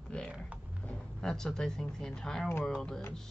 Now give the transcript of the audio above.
There. That's what they think the entire world is.